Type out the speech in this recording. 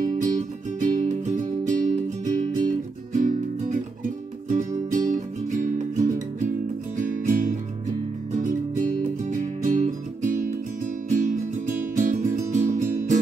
(no speech)